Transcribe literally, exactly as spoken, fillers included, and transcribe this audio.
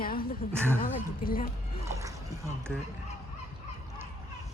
ഞാൻ പറ്റത്തില്ല. അതെ.